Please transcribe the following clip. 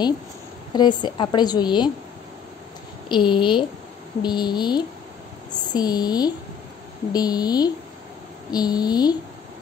રહેશે. આપણે જોઈએ A B C D E.